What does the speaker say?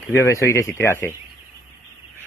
কিভাবে শরীরে চিত্রে আছে।